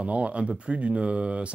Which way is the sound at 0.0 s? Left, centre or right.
Right.